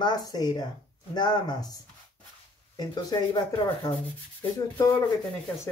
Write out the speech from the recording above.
Más cera, nada más. Entonces ahí vas trabajando. Eso es todo lo que tenés que hacer.